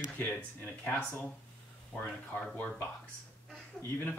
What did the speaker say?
Kids in a castle or in a cardboard box. Even if